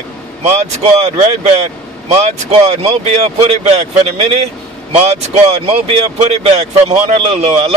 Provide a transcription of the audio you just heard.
Mod Squad right back. Mod Squad Mobile, put it back from the mini. Mod Squad Mobile, put it back from Honolulu.